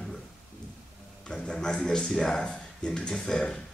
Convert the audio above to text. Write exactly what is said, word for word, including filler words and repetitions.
Plantear más diversidad y enriquecer.